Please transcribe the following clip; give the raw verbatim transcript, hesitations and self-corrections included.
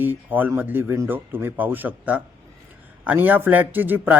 हॉलमधली window तुम्ही पाहू शकता. आणि या फ्लॅटची जी प्राय.